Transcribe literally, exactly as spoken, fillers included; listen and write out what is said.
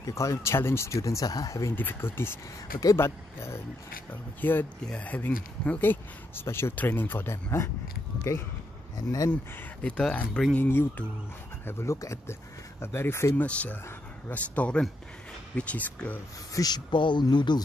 You call them challenge students, uh, having difficulties. Okay, but uh, uh, here they are having, okay, special training for them. Huh? Okay, and then later I'm bringing you to have a look at the, a very famous uh, restaurant, which is uh, Fishball Noodles.